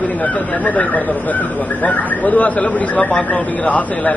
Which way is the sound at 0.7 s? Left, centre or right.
Left.